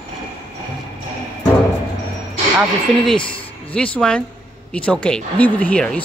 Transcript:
After finish this one, it's okay. Leave it here.